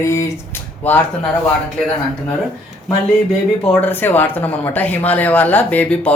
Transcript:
వాడుతున్నారా వాడట్లేదా అని అంటున్నారు. మళ్ళీ బేబీ పౌడర్సే వాడుతున్నాం అనమాట. హిమాలయ వాళ్ళ బేబీ.